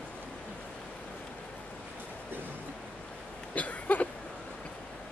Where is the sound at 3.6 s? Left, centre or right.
Left.